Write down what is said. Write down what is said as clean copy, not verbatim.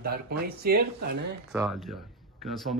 Dar com a cerca, né? Tá ali, ó. Que nós falamos.